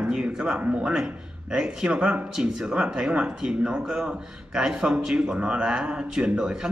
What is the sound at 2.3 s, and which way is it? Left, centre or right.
Speech, centre.